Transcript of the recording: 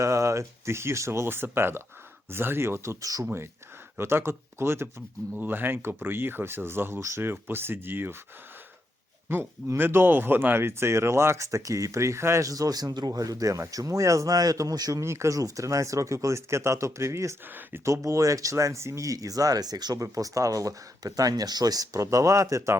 Тихіше велосипеда. Взагалі, отут шумить. І отак, от, коли ти легенько проїхався, заглушив, посидів. Ну, недовго навіть цей релакс такий, і приїхаєш, зовсім друга людина. Чому, я знаю? Тому що мені кажу, в 13 років колись таке тато привіз, і то було як член сім'ї. І зараз, якщо би поставило питання щось продавати там.